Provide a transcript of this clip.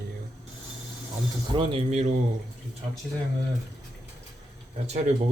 아무튼 그런 의미로 자취생은 야채를 먹.